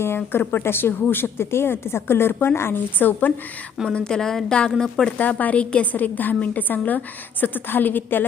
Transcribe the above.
करपट असे होऊ शकते ते, त्याचा कलर पण आणि चव पण. म्हणून त्याला डाग न पडता बारीक गॅसवर एक 10 मिनटं चांगलं सतत हलवीत त्याला.